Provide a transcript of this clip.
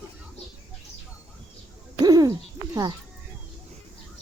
ค่ะ